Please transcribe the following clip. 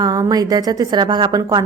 मैद्याचा तिसरा भाग आपण कॉर्न.